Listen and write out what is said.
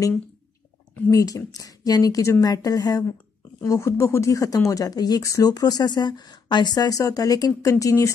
Medium, यानी कि जो मेटल है वो खुद ब खुद ही ख़त्म हो जाता है। ये एक स्लो प्रोसेस है, आहिस्ता आहिस्ता होता है, लेकिन कंटिन्यूसली।